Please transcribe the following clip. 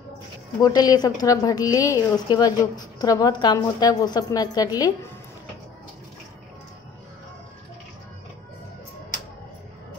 बोतल ये सब थोड़ा भर ली, उसके बाद जो थोड़ा बहुत काम होता है वो सब मैं कर ली।